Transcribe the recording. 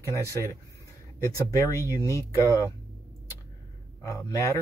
Can I say it? It's a very unique matter.